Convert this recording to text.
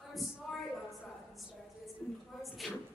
I'm sorry about that, Inspector. It's been quite a